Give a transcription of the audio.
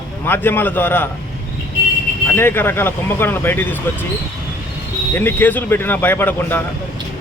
మాధ్యమాల ద్వారా అనేక రకాల కుంభకోణాలు బయటికి తీసుకొచ్చి ఎన్ని కేసులు పెట్టినా భయపడకుండా.